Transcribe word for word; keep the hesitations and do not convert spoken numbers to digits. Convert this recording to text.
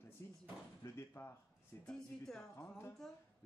Classique. Le départ, c'est à dix-huit heures trente.